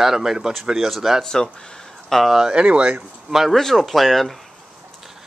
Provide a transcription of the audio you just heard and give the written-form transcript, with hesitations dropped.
I made a bunch of videos of that. So anyway, my original plan